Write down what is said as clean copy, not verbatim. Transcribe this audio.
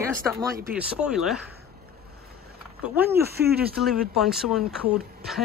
Yes, that might be a spoiler, but when your food is delivered by someone called